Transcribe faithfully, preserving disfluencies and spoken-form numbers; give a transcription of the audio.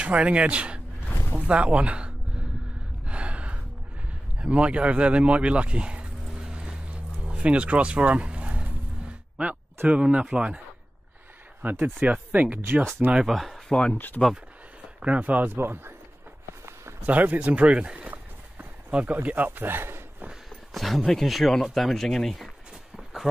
Trailing edge of that one. It might get over there, they might be lucky. Fingers crossed for them. Well, two of them now flying. I did see, I think, just an over flying just above Grandfather's bottom. So hopefully it's improving. I've got to get up there. So I'm making sure I'm not damaging any.